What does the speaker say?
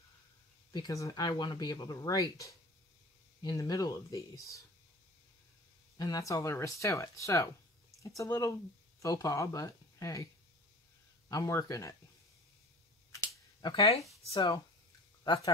because I want to be able to write in the middle of these. And that's all there is to it. So it's a little faux pas, but hey, I'm working it. Okay, so that's how.